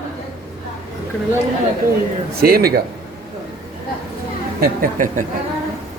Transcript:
Same ఇక.